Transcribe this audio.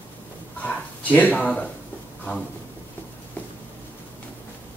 제일 강하다. 강.